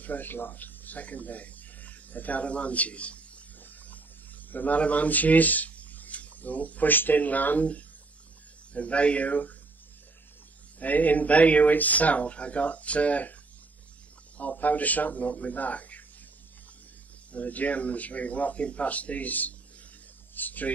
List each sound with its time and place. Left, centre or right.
0.0 s speech: left
3.6 s a sound: left
4.5 s speech: left
10.8 s speech: left
14.4 s speech: left
17.3 s speech: left